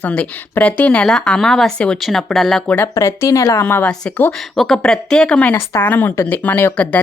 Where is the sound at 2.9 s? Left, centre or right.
Left.